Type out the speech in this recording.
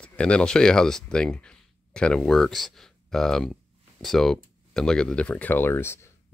And then I'll show you how this thing kind of works. And look at the different colors.